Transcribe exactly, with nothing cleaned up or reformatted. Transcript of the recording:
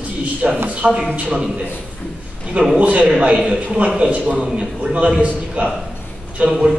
시장이 사조 육천억인데 이걸 오 세를 말이죠. 초등학교까지 집어넣으면 얼마가 되겠습니까? 저는 볼